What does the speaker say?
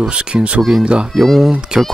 스킨 소개입니다. 영웅은 결코.